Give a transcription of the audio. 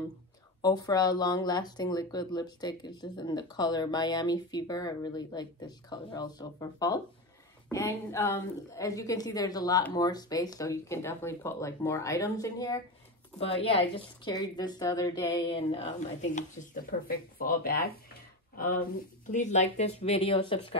Ofra Long Lasting Liquid Lipstick. This is in the color Miami Fever. I really like this color also for fall. And as you can see, there's a lot more space, so you can definitely put like more items in here. But yeah, I just carried this the other day, and I think it's just the perfect fall bag. Please like this video, subscribe.